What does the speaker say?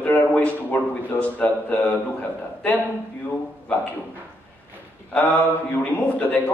There are ways to work with those that do have that. Then you vacuum. You remove the deckle.